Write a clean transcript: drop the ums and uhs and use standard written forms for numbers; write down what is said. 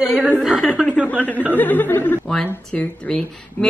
I don't even want to know. 1, 2, 3.